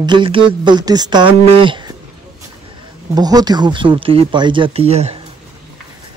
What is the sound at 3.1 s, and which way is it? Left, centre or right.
Speech, centre.